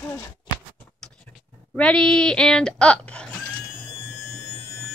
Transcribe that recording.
Ready and up.